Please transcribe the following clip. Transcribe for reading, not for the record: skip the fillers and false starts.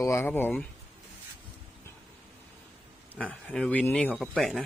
ตัวครับผม วินนี่เขาก็แปะนะ